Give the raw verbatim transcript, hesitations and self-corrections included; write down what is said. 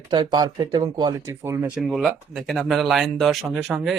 Perfect এবং quality full মেশিনগুলা দেখেন আপনারা লাইন দেওয়ার সঙ্গে সঙ্গে।